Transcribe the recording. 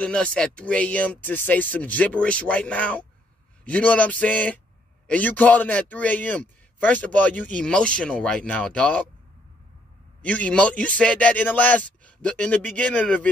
Us at 3 a.m. to say some gibberish right now. You know what I'm saying? And you calling at 3 a.m. First of all, you emotional right now, dog. You said that in the beginning of the video.